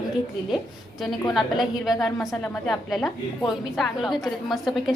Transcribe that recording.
घेतलेली आहे, जेणेकरून आपल्याला हिरव्यागार मसाल्यामध्ये आपल्याला कोळंबी तांदूळ घेतले मस्तपैकी.